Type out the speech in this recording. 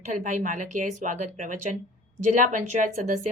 વિઠ્ઠલભાઈ માલકિયાએ સ્વાગત પ્રવચન, જિલ્લા પંચાયત સદસ્ય.